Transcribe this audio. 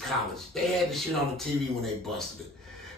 College. They had the shit on the TV when they busted it.